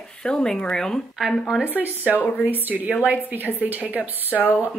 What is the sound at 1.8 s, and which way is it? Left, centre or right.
A woman's voice, right.